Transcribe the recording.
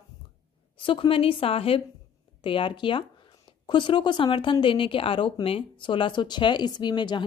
सुखमनी साहिब तैयार किया। खुसरो को समर्थन देने के आरोप में 1606 ईस्वी में।